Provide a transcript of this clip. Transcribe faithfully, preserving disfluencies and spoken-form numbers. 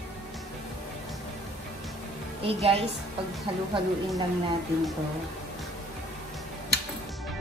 Okay guys, paghalu-haluin lang natin to.